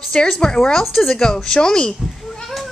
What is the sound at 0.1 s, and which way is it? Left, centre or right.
Speech, centre.